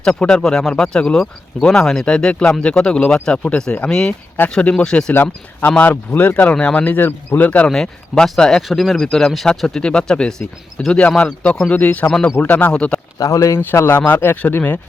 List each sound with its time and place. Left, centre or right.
0.0 s speech: centre
4.4 s speech: left
4.7 s speech: centre
5.2 s speech: left
6.8 s speech: left
7.7 s speech: centre; by 12.7 s left
12.7 s speech: centre
13.1 s speech: left
13.5 s speech: left